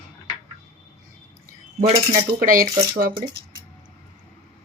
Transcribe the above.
બરફના ટુકડા એડ કરશું આપણે.